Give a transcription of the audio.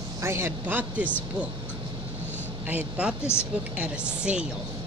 I had bought this book. I had bought this book at a sale.